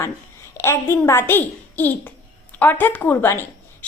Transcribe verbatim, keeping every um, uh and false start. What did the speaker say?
একদিন বাদেই ঈদ, অর্থাৎ কুরবানি।